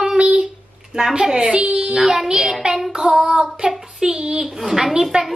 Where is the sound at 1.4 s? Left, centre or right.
Right.